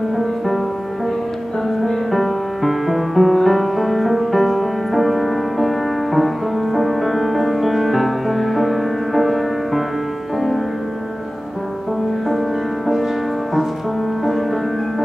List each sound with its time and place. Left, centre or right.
1.8 s music: centre
12.3 s music: centre
14.2 s music: centre